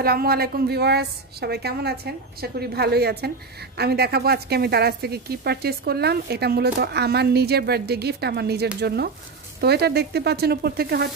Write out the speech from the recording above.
আসসালামু আলাইকুম ভিউয়ার্স, সবাই কেমন আছেন? আশা করি ভালোই আছেন। আমি দেখাবো আজকে আমি দারাজ থেকে কি পারচেজ করলাম। এটা মূলত আমার নিজের বার্থডে গিফট, আমার নিজের জন্য। তো এটা দেখতে পাচ্ছেন উপর থেকে হয়তো।